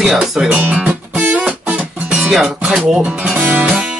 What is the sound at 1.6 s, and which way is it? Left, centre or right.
Music, right.